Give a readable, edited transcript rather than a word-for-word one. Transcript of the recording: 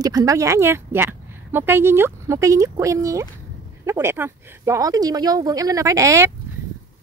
Chụp hình báo giá nha. Dạ. Một cây duy nhất, một cây duy nhất của em nhé. Nó có đẹp không? Trời ơi, cái gì mà vô vườn em Linh là phải đẹp.